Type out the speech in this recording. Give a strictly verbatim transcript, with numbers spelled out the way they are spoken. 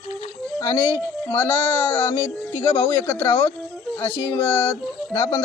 आणि मला आम्ही तिघं भाऊ एकत्र आहोत. अशी अ, दहा पंधरा.